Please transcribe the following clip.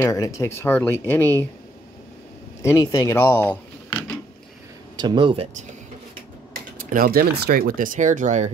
And it takes hardly anything at all to move it. And I'll demonstrate with this hairdryer.